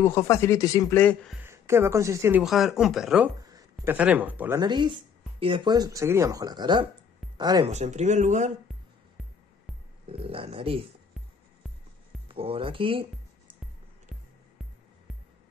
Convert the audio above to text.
Dibujo facilito y simple que va a consistir en dibujar un perro. Empezaremos por la nariz y después seguiríamos con la cara. Haremos en primer lugar la nariz por aquí.